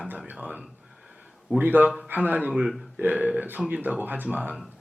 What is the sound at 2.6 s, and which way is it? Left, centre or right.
Speech, centre.